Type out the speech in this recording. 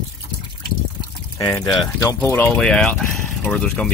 And don't pull it all the way out, or there's going to be